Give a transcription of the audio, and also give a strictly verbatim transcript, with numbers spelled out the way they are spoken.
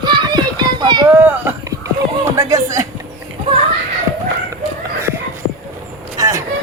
মাগো, কোমরটা গেছে।